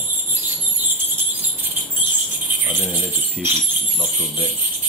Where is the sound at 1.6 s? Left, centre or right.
Right.